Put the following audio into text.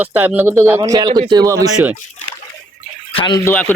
অবস্থা, আপনাকে তো খেয়াল করতে হবে অবশ্যই। খান দোয়া করে।